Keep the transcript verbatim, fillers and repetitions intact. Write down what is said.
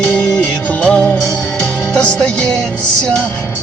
Та здається.